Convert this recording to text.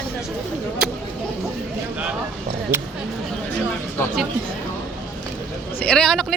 Si Ere, anak ni.